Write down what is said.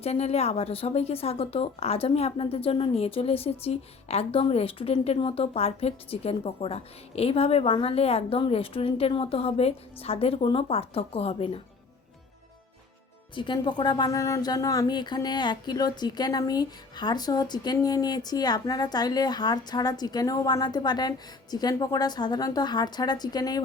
চ্যানেলে আবারও সবাইকে স্বাগত। আজ আমি আপনাদের জন্য নিয়ে চলে এসেছি একদম রেস্টুরেন্টের মতো পারফেক্ট চিকেন পকোড়া। এইভাবে বানালে একদম রেস্টুরেন্টের মতো হবে, স্বাদের কোনো পার্থক্য হবে না। চিকেন পকোড়া বানানোর জন্য আমি এখানে 1 কিলো চিকেন, আমি হাড়সহ চিকেন নিয়ে নিয়েছি। আপনারা চাইলে হাড় ছাড়া চিকেনও বানাতে পারেন। চিকেন পকোড়া সাধারণত হাড় ছাড়া চিকেনেই।